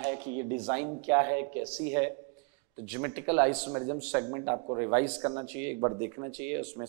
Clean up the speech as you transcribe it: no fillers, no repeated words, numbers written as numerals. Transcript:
है कि ये डिजाइन क्या है, कैसी है। तो geometrical isomerism segment आपको रिवाइज करना चाहिए, एक बार देखना चाहिए। उसमें।